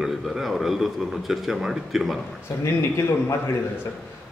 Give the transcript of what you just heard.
ಗಳಿದ್ದಾರೆ, ಅವರೆಲ್ಲರ ಹತ್ರನೂ ಚರ್ಚೆ ಮಾಡಿ ತೀರ್ಮಾನ ಮಾಡಿ. ಸರ್, ನಿನ್ನ ನಿಖಿಲ್ ಒಂದು ಮಾತು ಹೇಳಿದ್ದಾರೆ ಸರ್.